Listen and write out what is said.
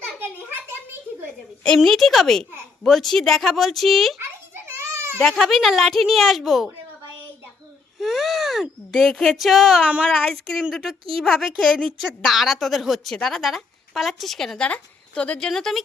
দরকার নেই, হাত এমনিই ঠিক হয়ে যাবে। এমনি ঠিক হবে? হ্যাঁ। বলছি দেখা, বলছি। আরে কিছু না। দেখাবি না লাঠি নিয়ে আসবো? ওরে বাবা, এই দেখো। দেখেছো আমার আইসক্রিম দুটো কিভাবে খেয়ে নিচ্ছে? দাঁড়া, তোদের হচ্ছে, দাঁড়া দাঁড়া, পালাচ্ছিস কেন? দাঁড়া, তোদের জন্য তো আমি।